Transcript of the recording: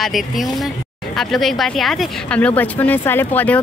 देती हूँ मैं। आप लोग को एक बात याद है, हम लोग बचपन में इस वाले पौधे को।